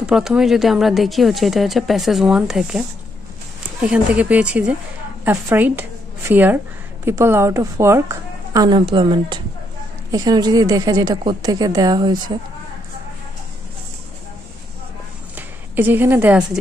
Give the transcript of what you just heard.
প্রথমে যদি আমরা দেখি হচ্ছে এটা হচ্ছে প্যাসেজ 1 থেকে, এখান থেকে পেয়েছি যে afraid, fear, people out of work, unemployment. এখানে যদি দেখা যায় এটা কোত্থেকে দেওয়া হয়েছে, এই যে এখানে দেওয়া আছে যে।